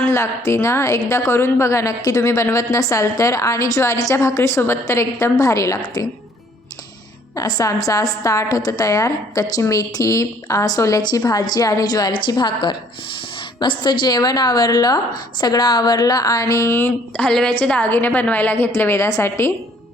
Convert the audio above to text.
लागते ना, एकदा करून बघा नक्की, तुम्ही बनवत नसाल तर. आणि ज्वारीच्या भाकरीसोबत तर एकदम भारी लागते. असं आमचं आज ताट होतं तयार. कच्ची मेथी, सोल्याची भाजी आणि ज्वारीची भाकर. मस्त जेवण आवरलं, सगळं आवरलं आणि हलव्याचे दागिने बनवायला घेतले वेदासाठी.